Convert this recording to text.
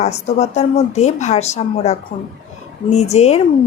বাস্তবতার মধ্যে ভারসাম্য রাখুন। নিজের।